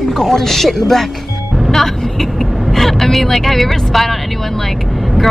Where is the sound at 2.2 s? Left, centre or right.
Centre.